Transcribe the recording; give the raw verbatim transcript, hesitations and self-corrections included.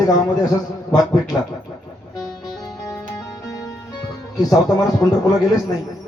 गावामध्ये असाच वाद पेटला की सावता महाराज पंढरपूरला गेलेच नाही.